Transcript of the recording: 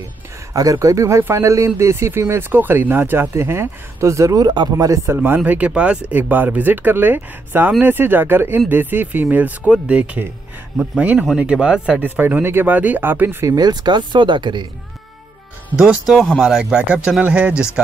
अगर कोई भी भाई फाइनली इन देसी फीमेल्स को ख़रीदना चाहते हैं तो ज़रूर आप हमारे सलमान भाई के पास एक बार विज़िट कर ले, सामने से जाकर इन देसी फीमेल्स को देखें। मुतमईन होने के बाद, सेटिस्फाइड होने के बाद ही आप इन फीमेल्स का सौदा करें। दोस्तों, हमारा एक बैकअप चैनल है जिसका